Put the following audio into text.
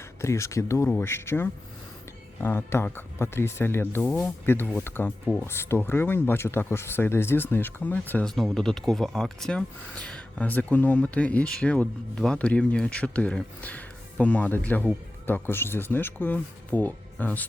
Трішки дорожче. Так, Патрісія Ледо, підводка по 100 гривень. Бачу, також все йде зі знижками. Це знову додаткова акція зекономити. І ще от 2 дорівнює 4. Помади для губ також зі знижкою по